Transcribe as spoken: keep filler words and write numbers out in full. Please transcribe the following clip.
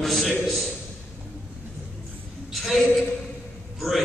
Six, take breaks.